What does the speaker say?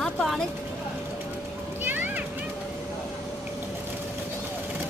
پانی۔